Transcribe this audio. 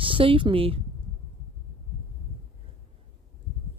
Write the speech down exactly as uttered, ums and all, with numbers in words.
Save me.